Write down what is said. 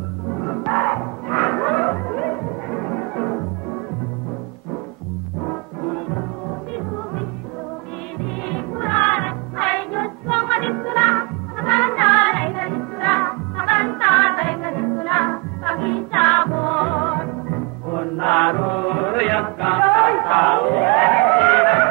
Naruruyag ka.